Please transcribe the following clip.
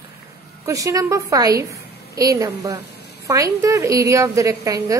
Question number 5, A number. Find the area of the rectangle.